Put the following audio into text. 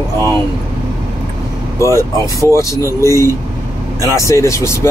But unfortunately, and I say this